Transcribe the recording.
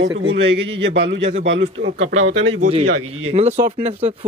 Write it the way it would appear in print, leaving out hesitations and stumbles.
Soft वूल रहेगी जी, ये बालू जैसे बालू कपड़ा होता है ना, वो चीज आ गई जी ये। मतलब सॉफ्टनेस।